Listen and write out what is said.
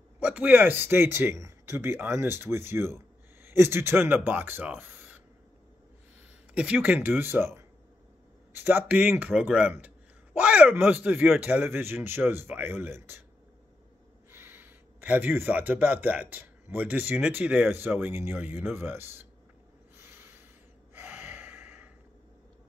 What we are stating, to be honest with you, is to turn the box off. If you can do so. Stop being programmed. Why are most of your television shows violent? Have you thought about that? More disunity they are sowing in your universe.